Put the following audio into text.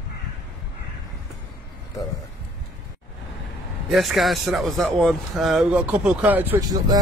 Don't know. Yes guys, so that was that one. We've got a couple of curtain switches up there.